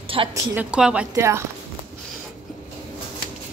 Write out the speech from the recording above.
Touch the car right there.